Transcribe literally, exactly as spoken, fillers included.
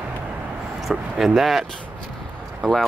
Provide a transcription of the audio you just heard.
And that allows